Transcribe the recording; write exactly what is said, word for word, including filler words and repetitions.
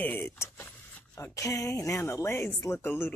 Okay, now the legs look a little.